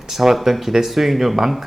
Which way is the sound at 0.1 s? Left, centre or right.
Centre.